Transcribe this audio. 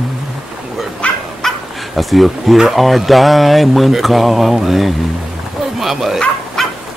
I still hear our diamond calling. Where mama at?